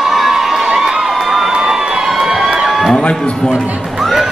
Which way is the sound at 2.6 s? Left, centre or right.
Centre.